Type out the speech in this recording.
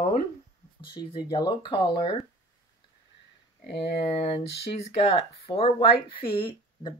She's a yellow collar, and she's got four white feet. The